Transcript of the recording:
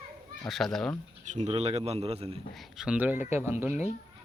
অসাধারণ। সুন্দর এলাকাত বান্দর আছে নি? সুন্দর এলাকায় বান্দর নেই।